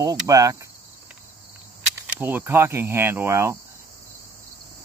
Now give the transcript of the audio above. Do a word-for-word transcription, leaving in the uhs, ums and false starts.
Bolt back, pull the cocking handle out.